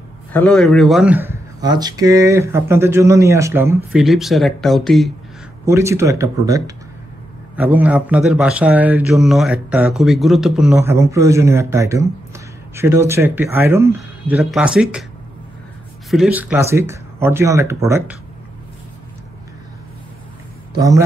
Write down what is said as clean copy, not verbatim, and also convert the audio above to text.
Hello everyone, আজকে আপনাদের জন্য নিয়ে আসলাম ফিলিপসের একটা অতি পরিচিত একটা প্রোডাক্ট এবং আপনাদের বাসার জন্য একটা খুবই গুরুত্বপূর্ণ এবং প্রয়োজনীয় একটা আইটেম। সেটা হচ্ছে একটি আয়রন, যেটা classic, Philips classic original একটা প্রোডাক্ট। তো আমরা